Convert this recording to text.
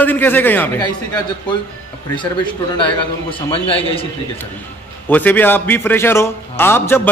दिन कैसे गए यहाँ पे? इसी का जब कोई फ्रेशर भी स्टूडेंट आएगा तो उनको समझ में आएगा इसी ट्रिक है सर। वैसे भी आप भी फ्रेशर हो। आप जब।